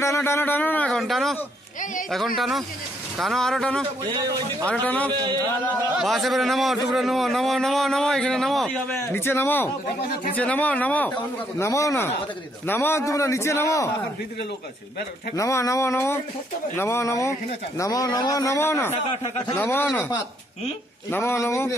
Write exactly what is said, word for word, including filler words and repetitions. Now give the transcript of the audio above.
টানো টানো টানো না, এখন টানো, এখন টানো, টানো, আরো টানো, আরো টানো। বাস, এবারে নামাও, তোমরা নামাও, নামাও, নামাও, নামাও, এখানে নামাও, নিচে নামাও, নিচে নামাও, নামাও, নামাও না, নামাও, তোমরা নিচে নামাও, নামাও, নামাও, নামাও, নামাও, নামাও, নামাও, নামাও, নামাও না, নামাও না, নামাও, নামাও।